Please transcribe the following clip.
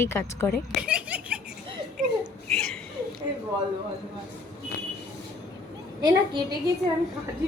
কাজ করে। বল বল বল। এ না কেটে গেছে, আমি কাটি।